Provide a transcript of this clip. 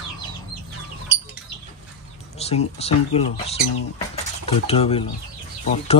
Sing kuwi lho, sing dodo kuwi lho. Padha.